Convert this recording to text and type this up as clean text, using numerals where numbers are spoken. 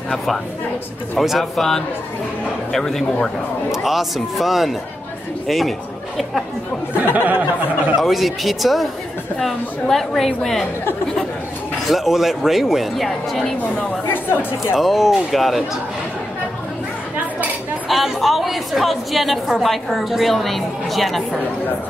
Have fun. Always have fun. Everything will work out. Awesome. Fun. Amy. Always eat pizza? Let Ray win. Let Ray win. Yeah, Jenny will know it. You're so together. Oh, got it. Always call Jennifer by her real name, Jennifer.